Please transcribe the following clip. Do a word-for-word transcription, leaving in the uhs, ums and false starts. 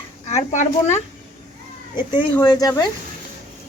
আর পারবো না, এতেই হয়ে যাবে।